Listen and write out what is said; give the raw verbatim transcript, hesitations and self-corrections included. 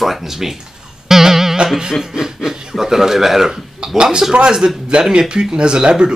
Frightens me. Not that I've ever had a I'm surprised that Vladimir Putin has a Labrador.